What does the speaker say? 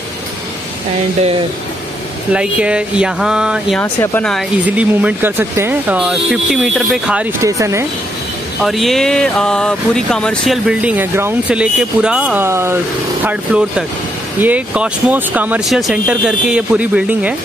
And like यहाँ से अपन easily movement कर सकते हैं। 50 मीटर पे खार स्टेशन है और ये पूरी कमर्शियल बिल्डिंग है, ग्राउंड से लेके पूरा थर्ड फ्लोर तक। ये Cosmos commercial centre करके ये पूरी बिल्डिंग है।